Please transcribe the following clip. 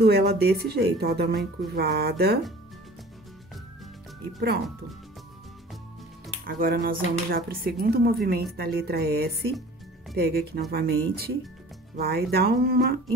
Ela desse jeito, ó, dá uma encurvada. E pronto. Agora, nós vamos já pro segundo movimento da letra S. Pega aqui novamente, vai dar uma